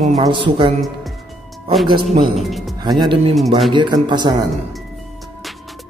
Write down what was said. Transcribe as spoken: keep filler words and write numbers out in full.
Memalsukan orgasme hanya demi membahagiakan pasangan.